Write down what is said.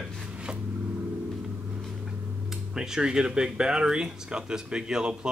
Make sure you get a big battery. It's got this big yellow plug.